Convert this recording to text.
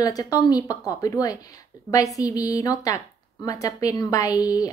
เราจะต้องมีประกอบไปด้วยใบ CV นอกจากมันจะเป็นใบ